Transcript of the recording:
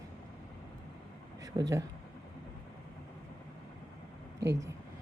সোজা, এই যে।